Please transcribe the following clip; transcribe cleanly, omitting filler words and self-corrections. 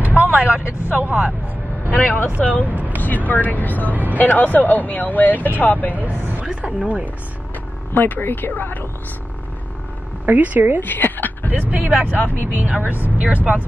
Oh my gosh, it's so hot. And I also, she's burning herself. And also oatmeal with the toppings. What is that noise? My brake, it rattles. Are you serious? Yeah. This piggybacks off me being a irresponsible.